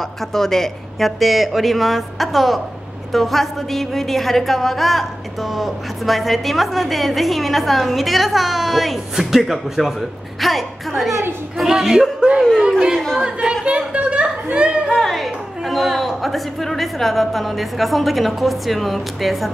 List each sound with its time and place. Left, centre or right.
0.3 s a woman's voice: centre
10.4 s a sound: centre
11.5 s a woman's voice: centre
12.9 s speech: centre
13.2 s a sound: centre
15.0 s a woman's voice: centre